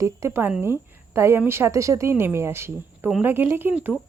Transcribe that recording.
দেখতে পাননি, তাই আমি সাথে সাথেই নেমে আসি। তোমরা গেলে কিন্তু।